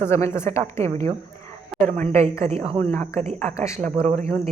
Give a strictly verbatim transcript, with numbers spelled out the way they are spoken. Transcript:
जमेल तसं टाकते व्हिडिओ. तर मंडळी, कधी अहोंना कधी आकाशला बरोबर घेऊन.